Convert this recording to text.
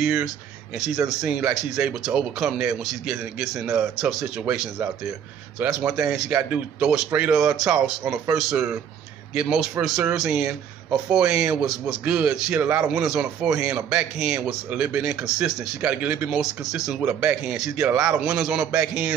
Years, and she doesn't seem like she's able to overcome that when she gets in tough situations out there. So that's one thing she got to do, throw a straight toss on the first serve, get most first serves in. Her forehand was good. She had a lot of winners on her forehand. Her backhand was a little bit inconsistent. She got to get a little bit more consistent with her backhand. She's get a lot of winners on her backhand.